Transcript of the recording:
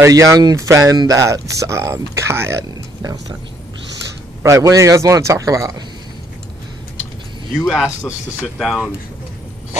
Our young friend that's Kyan Nelson. Right, what do you guys want to talk about? You asked us to sit down.